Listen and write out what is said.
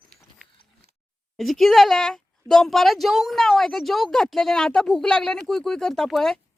हेजे कितें जालें? दोनपारां जेवंक ना हांव, हेका जेवंक घातलेलें, आतां भूक लागली आनी कुय कुय करता पळय.